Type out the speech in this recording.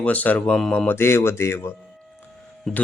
सर्वं मम देव देव.